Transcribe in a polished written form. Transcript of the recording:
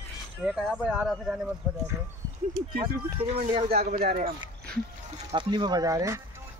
एक आया भाई यार, ऐसे गाने मत बजाए करो। श्री मंडिया में जाके बजा रहे हम, अपनी में बजा रहे।